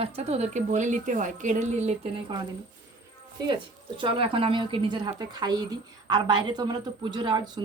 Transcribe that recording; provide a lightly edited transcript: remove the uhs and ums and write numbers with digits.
বাচ্চা তো ওদেরকে বলে নিতে হয়, কেড়ে নিতে নেই কোনোদিন, ঠিক আছে? তো চলো এখন আমি ওকে নিজের হাতে খাইয়ে দিই। আর বাইরে তোমরা তো পুজোর আওয়াজ।